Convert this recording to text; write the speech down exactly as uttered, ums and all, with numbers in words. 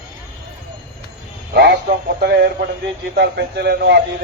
రాష్ట్రం కొత్తగా ఏర్పడింది, జీతాలు పెంచలేను, అది.